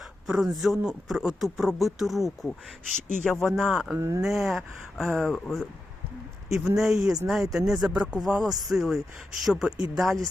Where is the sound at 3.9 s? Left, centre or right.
Right.